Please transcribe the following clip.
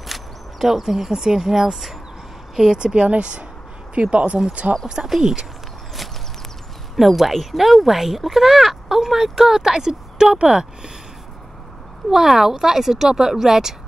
Don't think I can see anything else here, to be honest. A few bottles on the top. What's that bead? No way, no way. Look at that. Oh my God, that is a dauber. Wow, that is a dauber red.